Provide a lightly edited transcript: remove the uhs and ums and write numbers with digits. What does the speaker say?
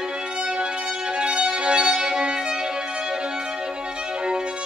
(no speech)